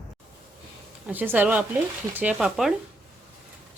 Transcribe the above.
असे सर्व आपले खिचिया पापड.